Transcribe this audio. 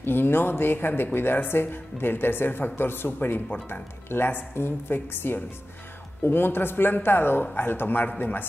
Y no dejan de cuidarse del tercer factor súper importante, las infecciones. Un trasplantado, al tomar demasiado